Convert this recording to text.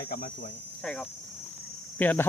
กลับมาสวย ใช่ครับ เปียดำ